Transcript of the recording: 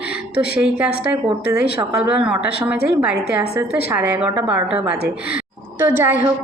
তো সেই কাজটাই করতে যাই। সকালবেলা 9টার সময় যাই, বাড়িতে আসতে আসতে 11:30 12টা বাজে। তো যাই হোক।